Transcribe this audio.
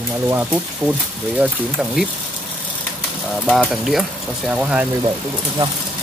Shimano Altus full với 9 tầng líp, 3 tầng đĩa cho xe có 27 tốc độ khác nhau.